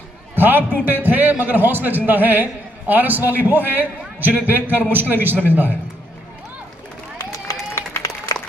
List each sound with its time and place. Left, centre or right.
0.4 s a man's voice: right
7.2 s run: left